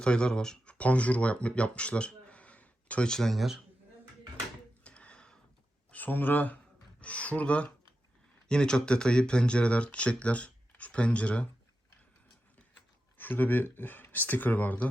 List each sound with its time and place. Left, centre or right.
0.0 s speech: centre
4.8 s a sound: centre
5.9 s speech: left
13.1 s speech: left